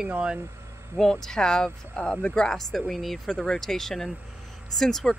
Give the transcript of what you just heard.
On won't have the grass that we need for the rotation. And since we're